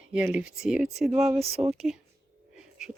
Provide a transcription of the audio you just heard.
Ялівці оці два високі, що